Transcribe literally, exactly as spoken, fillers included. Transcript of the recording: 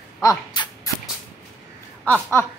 आ आ आ।